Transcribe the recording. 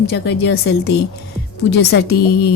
तुमच्याकडे जे असेल ते पूजेसाठी.